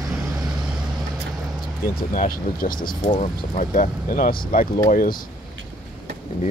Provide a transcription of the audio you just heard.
International Justice Forum, something like that. You know, it's like lawyers in the